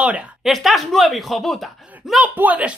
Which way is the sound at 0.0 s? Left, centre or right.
Right.